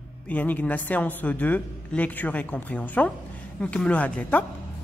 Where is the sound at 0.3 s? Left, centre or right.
Left.